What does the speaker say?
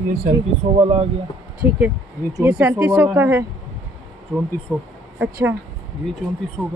ये 3700 वाला आ गया। ठीक है, ये 3700 का है। 3400। अच्छा, ये 3400 का।